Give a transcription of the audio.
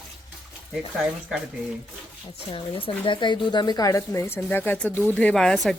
एक टाइमच काढते. अच्छा, म्हणजे संध्याकाळी दूध आम्ही काढत नाही. संध्याकाळचं दूध हे बाळासाठी.